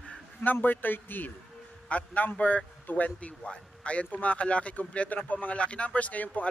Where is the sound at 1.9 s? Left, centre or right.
Left.